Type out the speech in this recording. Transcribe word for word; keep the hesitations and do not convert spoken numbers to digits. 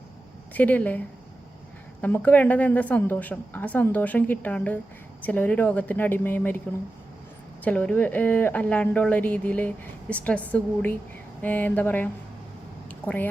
ശരിയല്ലേ? നമുക്ക് വേണ്ടത് എന്താ? സന്തോഷം. ആ സന്തോഷം കിട്ടാണ്ട് ചിലർ രോഗത്തിൻ്റെ അടിമയായി മരിക്കണു, ചിലർ അല്ലാണ്ടുള്ള രീതിയിൽ ഈ സ്ട്രെസ്സ് കൂടി, എന്താ പറയുക, കുറേ.